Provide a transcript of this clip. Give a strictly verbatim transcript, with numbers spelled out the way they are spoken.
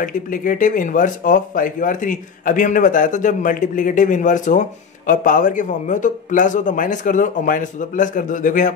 Multiplicative inverse of five की power three. अभी हमने बताया था जब मल्टीप्लिकेटिव इनवर्स हो और पावर के फॉर्म में हो तो प्लस हो तो माइनस कर दो और माइनस हो तो प्लस कर दो। देखो यहाँ।